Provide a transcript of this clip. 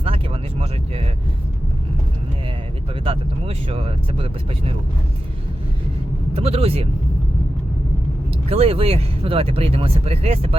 Знаки, вони ж можуть не відповідати тому, що це буде безпечний рух. Тому, друзі, коли ви, ну, давайте прийдемо це перехрестя.